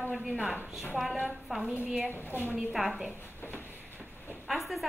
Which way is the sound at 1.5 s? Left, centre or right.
Centre.